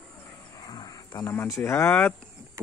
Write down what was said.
Tanaman sehat.